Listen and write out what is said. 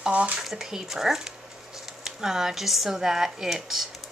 off the paper, just so that it